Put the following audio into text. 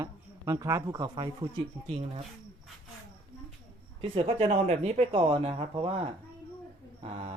มันคล้ายภูเขาไฟฟูจิจริงๆนะครับ พี่เสือก็จะนอนแบบนี้ไปก่อนนะครับ เพราะว่า